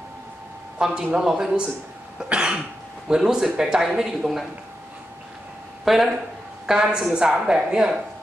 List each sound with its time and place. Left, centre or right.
0.7 s a man's voice: centre
2.2 s cough: centre
3.1 s speech: centre
5.9 s a woman's voice: centre